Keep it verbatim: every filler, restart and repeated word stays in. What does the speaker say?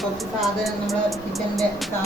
കുറച്ച് സാധനം നമ്മളെ കിച്ചണിന്റെ.